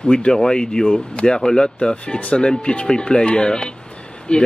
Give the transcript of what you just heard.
With the radio. There are a lot of, it's an MP3 player.